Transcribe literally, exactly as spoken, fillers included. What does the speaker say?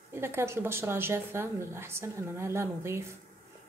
إذا كانت البشرة جافة من الأحسن أننا لا نضيف.